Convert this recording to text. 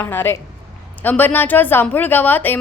राहणार आहे. अंबरनाथच्या जांभूळ गावात.